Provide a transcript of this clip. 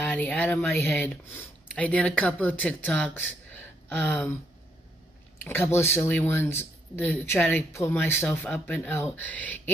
Out of my head. I did a couple of TikToks, a couple of silly ones to try to pull myself up and out.